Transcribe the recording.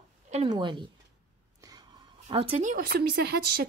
الموالي. عاوتاني احسب مساحات الشكل.